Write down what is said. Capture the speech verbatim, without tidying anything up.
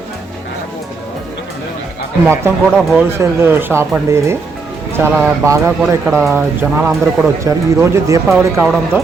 మొత్తం కూడా wholesale shop అండి ఇది. చాలా బాగా కూడా ఇక్కడ జనాలు అందరూ కూడా వచ్చారు. ఈరోజు దీపావళి కావడంతో.